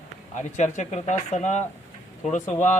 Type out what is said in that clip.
आणि चर्चा करत असताना थोडंसं वाद.